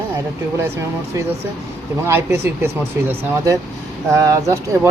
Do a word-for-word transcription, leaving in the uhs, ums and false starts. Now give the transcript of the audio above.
এটা tubular S M mode switch আছে এবং IPS UPS mode switch আছে। আমাদের জাস্ট।